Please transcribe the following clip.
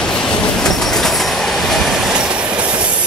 (no speech)